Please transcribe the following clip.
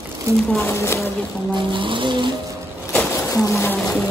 ඉතින් කාලෙකට වගේ තමයි ආවේ. සමහරක්.